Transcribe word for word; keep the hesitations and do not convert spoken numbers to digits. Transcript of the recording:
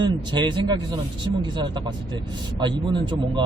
제 생각에서는 신문 기사를 딱 봤을 때 아, 이분은 좀 뭔가.